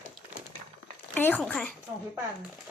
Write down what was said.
อันนี้ของใคร ของพี่ปัน